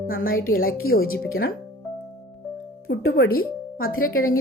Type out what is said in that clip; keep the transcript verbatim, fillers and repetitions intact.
നന്നായിട്ട് ഇളക്കി യോജിപ്പിക്കണം. പുട്ടുപൊടി മധുരക്കിഴങ്ങിന്റെ.